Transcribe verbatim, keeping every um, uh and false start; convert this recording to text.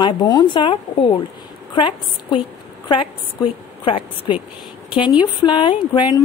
My bones are old. Crack, squeak, crack, squeak, crack, squeak. Can you fly, Grandma?